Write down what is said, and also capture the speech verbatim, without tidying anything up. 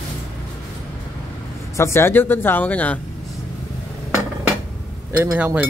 Sạch sẽ trước tính sau cả nhà. Im hay không thì.